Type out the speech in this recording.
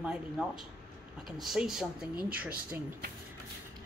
Maybe not. I can see something interesting.